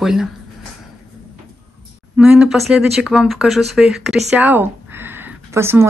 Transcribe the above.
Больно. Ну и напоследочек вам покажу своих крысяо. Посмотрим.